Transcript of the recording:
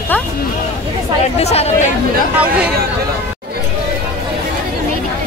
2000.